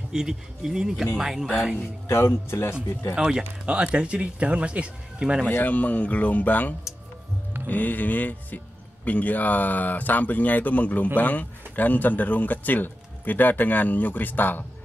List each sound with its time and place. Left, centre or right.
0.1 s speech: centre
2.0 s speech: left
3.3 s speech: centre
5.5 s a man's voice: left